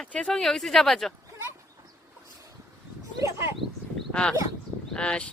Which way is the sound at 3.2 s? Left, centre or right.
Right.